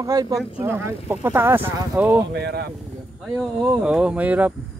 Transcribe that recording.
Pag pataas. Oo. Mahirap. Ay, oo. Oo, mahirap.